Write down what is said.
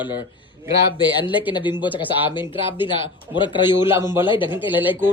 Grabe, unlike kina Bimbo tsaka sa amin, grabe na murag Crayola among balay, daghan kay laylay.